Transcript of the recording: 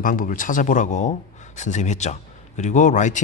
방법을 찾아보라고 선생님이 했죠. 그리고 writing.